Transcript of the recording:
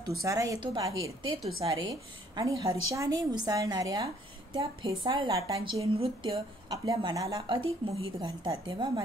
तुसारा येतो बाहेर, ते तुसारे आणि हर्षाने उसळणाऱ्या त्या फेसाळ लाटांचे नृत्य आपल्या मनाला अधिक मोहित घालतात. तेव्हा.